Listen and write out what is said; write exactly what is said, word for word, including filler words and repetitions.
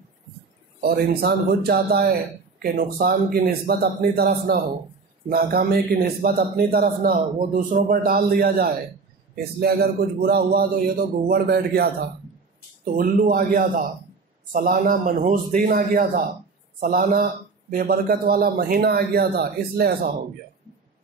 और इंसान खुद चाहता है कि नुकसान की निस्बत अपनी तरफ ना हो, नाकामी की निस्बत अपनी तरफ ना हो, वो दूसरों पर टाल दिया जाए। इसलिए अगर कुछ बुरा हुआ तो ये तो गुव्वड़ बैठ गया था, तो उल्लू आ गया था, फलाना मनहूस दिन आ गया था, फलाना बेबरकत वाला महीना आ गया था, इसलिए ऐसा हो गया।